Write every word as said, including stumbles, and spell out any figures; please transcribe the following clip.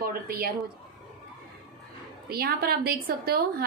Powder तैयार हो। तो यहाँ पर आप देख सकते हो।